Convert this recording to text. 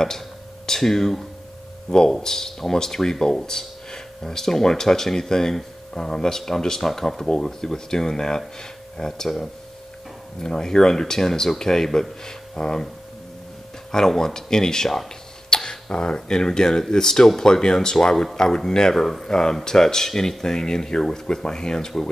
At 2 volts, almost 3 volts. I still don't want to touch anything. I'm just not comfortable with doing that. At you know, I hear under 10 is okay, but I don't want any shock. And again, it's still plugged in, so I would never touch anything in here with my hands.